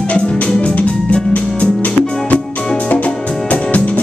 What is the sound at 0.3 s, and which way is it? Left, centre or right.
Music, centre.